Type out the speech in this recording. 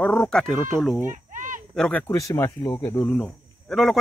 Orukata erot lo, eroko Christmas lo kedoluno. Edol.